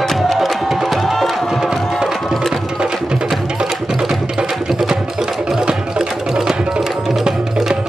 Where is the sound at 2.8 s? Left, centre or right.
Right.